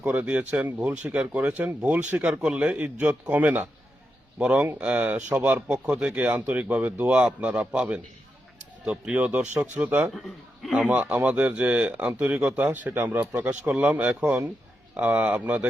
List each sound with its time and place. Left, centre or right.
0.0 s speech: centre
10.1 s a man's voice: centre
10.7 s speech: centre